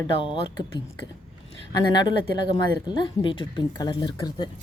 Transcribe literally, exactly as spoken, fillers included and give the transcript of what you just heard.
Dark pink. அந்த நடுவில் திலகம் மாதிரி இருக்குல்ல, பீட்ரூட் பிங்க் கலரில் இருக்கிறது.